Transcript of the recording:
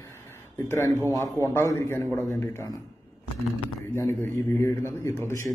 ഇത്തരം അനുഭവം ആർക്കും ഉണ്ടാകാതിരിക്കാനും കൂടെ വേണ്ടിയിട്ടാണ് ഞാനിത് ഈ വീഡിയോ ഇടുന്നത്. ഈ പ്രതിഷേധം.